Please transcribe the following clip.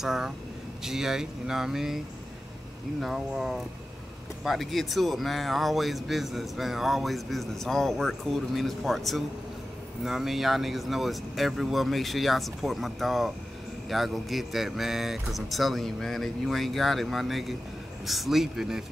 Sound, GA, you know what I mean? You know, about to get to it, man. Always business, man. Always business. Hard work, cool Demeanors part 2. You know what I mean? Y'all niggas know it's everywhere. Make sure y'all support my dog. Y'all go get that, man. Because I'm telling you, man, if you ain't got it, my nigga, you sleeping. If